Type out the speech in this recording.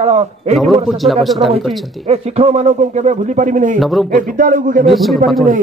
ନବରଙ୍ଗପୁର ଜିଲ୍ଲାବାସୀ ଦାବି କରିଛନ୍ତି। ଏ ଶିକ୍ଷକମାନଙ୍କୁ କେବେ ଭୁଲି ପାରିବି ନାହିଁ, ଏ ବିଦ୍ୟାଳୟକୁ କେବେ ଭୁଲି ପାରିବି ନାହିଁ।